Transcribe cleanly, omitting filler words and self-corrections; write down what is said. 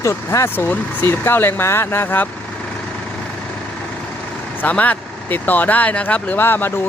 2.50 49 แรงม้านะครับ สามารถติดต่อได้นะครับ หรือว่ามาดู